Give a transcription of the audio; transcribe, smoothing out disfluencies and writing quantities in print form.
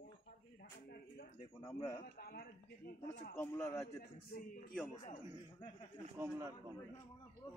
দেখুন আমরা মনে হচ্ছে কমলা রাজ্যে ঢুকছি, কি অবস্থা, কমলা আর কমলা।